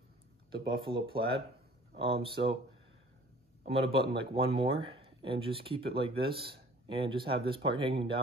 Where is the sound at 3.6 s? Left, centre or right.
Right.